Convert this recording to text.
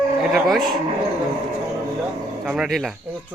এটা বয়স? চামড়া ঢিলা।